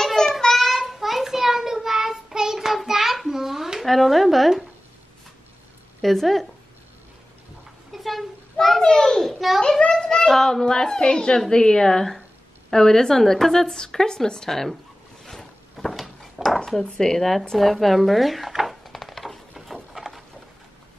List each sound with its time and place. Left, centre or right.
0.0 s child singing: centre
3.8 s speech: centre
5.9 s speech: centre
7.9 s a sound: centre
8.5 s speech: centre
8.8 s a woman's voice: centre
15.2 s a sound: centre
16.4 s speech: centre
17.2 s speech: centre
18.5 s a sound: centre